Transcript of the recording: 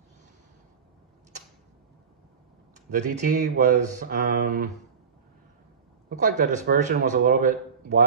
The DT was, looked like the dispersion was a little bit